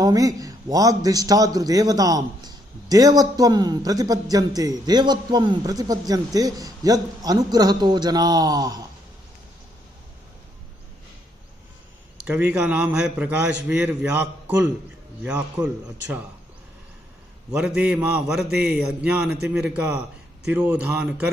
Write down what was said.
नौमि वाग्धिष्ठातृ देवताम। देवत्वं प्रतिपद्यन्ते, देवत्वं प्रतिपद्यन्ते यद अनुग्रहतो जनाः। कवि का नाम है प्रकाशवीर व्याकुल। व्याकुल, अच्छा। वरदे माँ वरदे अज्ञान तिमिर का तिरोधान कर।